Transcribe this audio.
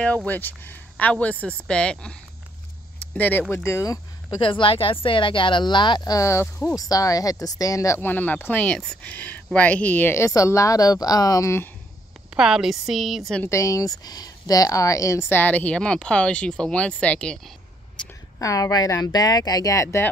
Which I would suspect that it would do, because like I said, I got a lot of, oh, sorry, I had to stand up one of my plants right here. It's a lot of probably seeds and things that are inside of here. I'm going to pause you for 1 second. All right, I'm back. I got that